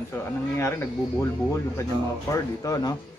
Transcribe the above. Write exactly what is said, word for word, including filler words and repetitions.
So, anong nangyayari? Nagbubuhol-buhol yung kanyang mga fur dito, no?